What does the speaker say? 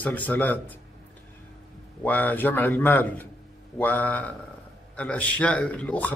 المسلسلات وجمع المال والأشياء الأخرى.